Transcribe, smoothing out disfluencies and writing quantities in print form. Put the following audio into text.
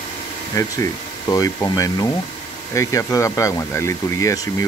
Έτσι, το υπομενού έχει αυτά τα πράγματα. Λειτουργία σημείου.